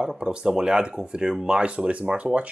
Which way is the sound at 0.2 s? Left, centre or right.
Centre.